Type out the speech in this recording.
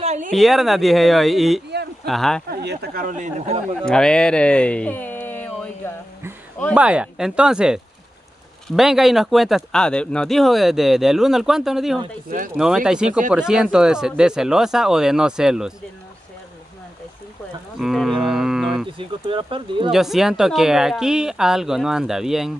Piernas, dije yo. Y, ajá. Y esta Carolina. A ver, ey. Oiga. Vaya, entonces, venga y nos cuentas. Ah, nos dijo del 1 al cuánto nos dijo. 95% de celosa o de no celos. De no serlo, 95 de no serlo. 95 estuviera perdido. Yo siento que aquí algo no anda bien.